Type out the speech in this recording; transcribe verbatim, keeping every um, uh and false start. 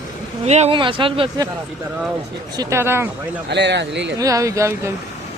લે ઉમા શરબત છે. સીતારામ. સીતારામ. હાલે રાજ લઈ લે. લે, આવી ગયો, આવી ગયો.